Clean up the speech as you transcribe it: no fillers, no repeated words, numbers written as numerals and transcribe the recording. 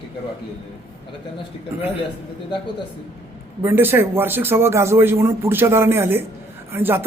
Sticker वाटलेले. आता त्यांना स्टिकर मिळाले असतील तर ते दाखवत असतील. बेंडे साहेब, वार्षिक सभा गाजवायची म्हणून पुढच्या दाराने आले आणि जाता.